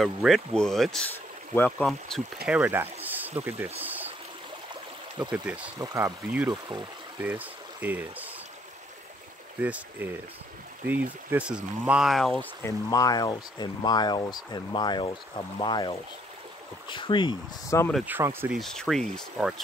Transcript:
The redwoods, welcome to paradise. Look at this. Look at this. Look how beautiful this is. This is miles and miles and miles and miles of miles of trees. Some of the trunks of these trees are